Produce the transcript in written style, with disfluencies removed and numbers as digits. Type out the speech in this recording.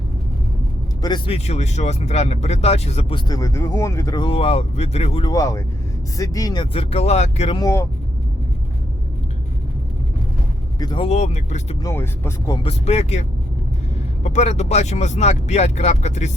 Пересвідчили, що у вас нейтральна передача, запустили двигун, відрегулювали сидіння, дзеркала, кермо, підголовник, пристебнулись паском безпеки. Попереду бачимо знак 5.30.